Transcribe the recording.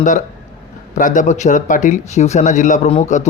आमदार प्राध्यापक शरद पाटील, शिवसेना जिल्हाप्रमुख अतुल.